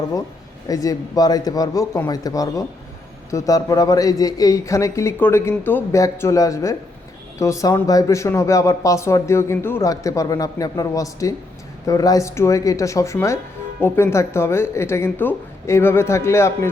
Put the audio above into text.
পারবো, এই যে বাড়াইতে পারবো, কমাইতে পারবো। তো তারপর আবার এই যে এইখানে ক্লিক করে কিন্তু ব্যাক চলে আসবে। তো সাউন্ড ভাইব্রেশন হবে, আবার পাসওয়ার্ড দিয়েও কিন্তু রাখতে পারবেন আপনি আপনার ওয়াচটি। তো রাইজ টু ওয়েক, এটা সবসময় ওপেন থাকতে হবে। এটা কিন্তু এইভাবে থাকলে আপনি।